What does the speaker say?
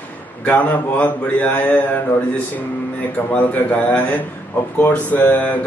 गाना बहुत बढ़िया है एंड अरिजीत सिंह ने कमाल का गाया है। Of course.